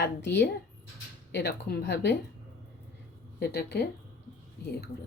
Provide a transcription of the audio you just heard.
হাত দিয়ে এরকমভাবে এটাকে ইয়ে করে।